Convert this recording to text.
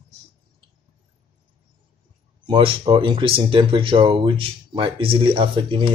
Much or increase in temperature, which might easily affect even.